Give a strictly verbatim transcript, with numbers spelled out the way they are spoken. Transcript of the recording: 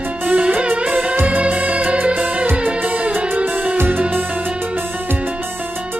(no speech)